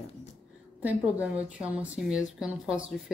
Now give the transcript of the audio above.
Não tem problema, eu te amo assim mesmo, porque eu não faço diferença.